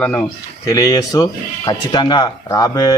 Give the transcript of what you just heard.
తెలియజేస్తూ ఖచ్చితంగా రాబోయే.